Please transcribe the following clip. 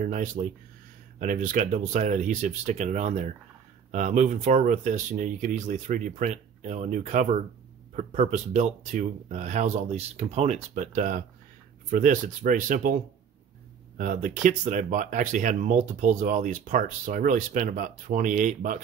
Nicely, and I've just got double-sided adhesive sticking it on there. Moving forward with this, you know, you could easily 3D print, you know, a new cover purpose-built to house all these components. But for this, it's very simple. The kits that I bought actually had multiples of all these parts, so I really spent about 28 bucks.